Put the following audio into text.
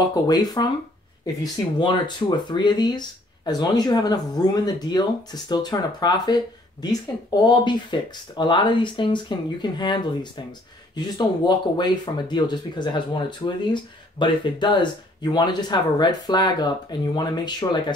Walk away from if you see one or two or three of these. As long as you have enough room in the deal to still turn a profit, these can all be fixed. A lot of these things you can handle these things. You just don't walk away from a deal just because it has one or two of these. But if it does, you want to just have a red flag up and you want to make sure, like I